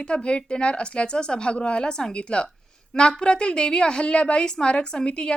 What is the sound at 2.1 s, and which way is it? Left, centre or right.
Speech, left.